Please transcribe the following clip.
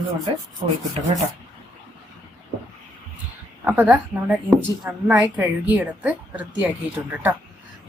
കൊണ്ട് പോയി കിട്ടും കേട്ടോ. അപ്പോൾ ഇതാ നമ്മുടെ ഇഞ്ചി നന്നായി കഴുകിയെടുത്ത് വൃത്തിയാക്കിയിട്ടുണ്ട് കേട്ടോ.